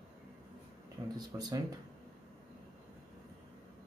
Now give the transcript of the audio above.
34%।